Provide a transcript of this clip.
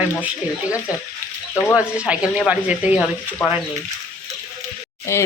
মুশকিল, ঠিক আছে? তবুও আজকে সাইকেল নিয়ে বাড়ি যেতেই হবে, কিছু করার নেই। এই।